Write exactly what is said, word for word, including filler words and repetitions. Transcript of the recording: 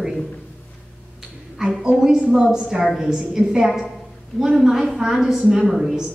I always loved stargazing. In fact, one of my fondest memories